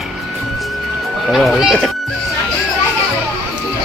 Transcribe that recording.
હવે.